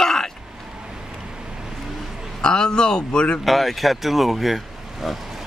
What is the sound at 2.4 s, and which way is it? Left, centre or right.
Speech, left.